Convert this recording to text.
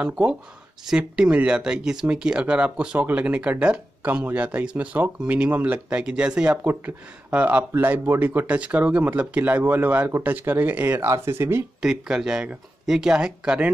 को सेफ्टी मिल जाता है कि इसमें कि अगर आपको शॉक लगने का डर कम हो जाता है। इसमें शॉक मिनिमम लगता है कि जैसे ही आपको आप लाइव बॉडी को टच करोगे, मतलब कि लाइव वाले वायर को टच करोगे, RCCB trip कर जाएगा। ये क्या है, करंट।